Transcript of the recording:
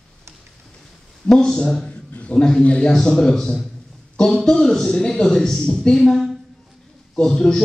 Mozart, con una genialidad asombrosa, con todos los elementos del sistema, construyó.